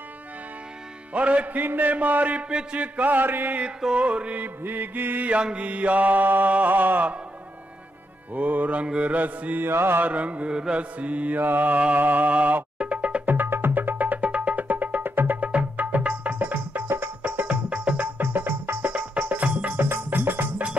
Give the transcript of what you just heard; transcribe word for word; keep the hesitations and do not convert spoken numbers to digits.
अरे किने मारी पिचकारी तोरी भीगी अंगिया, ओ रंग रसिया रंग रसिया।